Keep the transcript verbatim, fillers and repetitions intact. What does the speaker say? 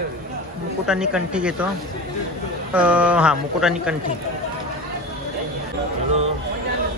मुकुट आणि कंठी घेतो. अं, हां, मुकुट आणि कंठी.